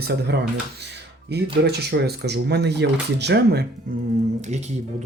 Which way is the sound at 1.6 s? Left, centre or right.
Right.